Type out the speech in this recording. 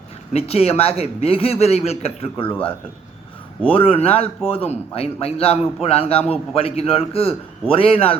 நிச்சயமாக வெகு விரைவில் கற்றுக்கொள்வார்கள். ஒரு நாள் போதும். ஐந்தாம் வகுப்பு, நான்காம் வகுப்பு படிக்கின்றவர்களுக்கு ஒரே நாள்.